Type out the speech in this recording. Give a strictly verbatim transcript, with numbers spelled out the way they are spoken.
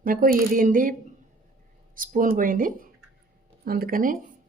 నాకు ఇది ఇంది స్పూన్ పోయింది, అందుకని.